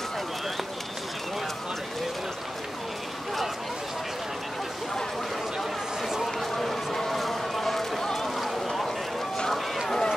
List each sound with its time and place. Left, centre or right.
5.6 s chatter: centre
6.2 s run: centre
8.0 s run: centre
8.4 s run: centre
9.8 s run: centre